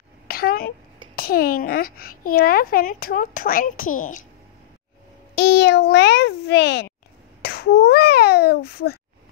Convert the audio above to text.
Counting 11 to 20. 11, 12.